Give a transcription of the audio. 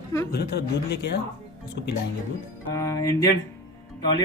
उसमें थोड़ा दूध लेके आ, उसको पिलाएंगे दूध। Indian.